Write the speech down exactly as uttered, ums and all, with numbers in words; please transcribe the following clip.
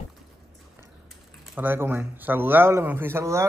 Hora de comer. Saludable, me fui saludable.